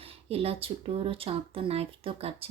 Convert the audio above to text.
ఇలా చుట్టూరు చాక్తో నైఫ్తో కట్.